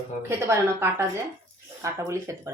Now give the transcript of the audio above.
খেতে পারে না, কাটা যে, কাটা বলি খেতে পারে।